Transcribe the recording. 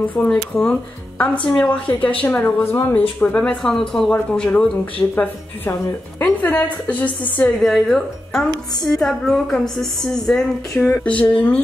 Mon four micro-ondes, un petit miroir qui est caché malheureusement, mais je pouvais pas mettre un autre endroit le congélo, donc j'ai pas pu faire mieux. Une fenêtre juste ici avec des rideaux, un petit tableau comme ceci zen que j'ai mis.